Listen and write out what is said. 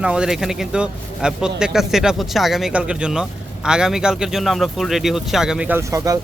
আমাদের এখানে কিন্তু প্রত্যেকটা সেট হচ্ছে আগামীকালকের জন্য। আগামীকালকের জন্য আমরা ফুল রেডি হচ্ছি। আগামীকাল সকাল।